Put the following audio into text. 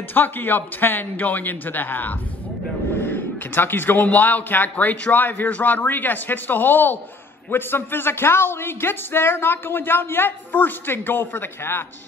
Kentucky up 10 going into the half. Kentucky's going Wildcat. Great drive. Here's Rodriguez. Hits the hole with some physicality. Gets there. Not going down yet. First and goal for the Cats.